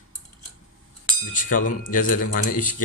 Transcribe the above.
Bir çıkalım, gezelim. Hani iş.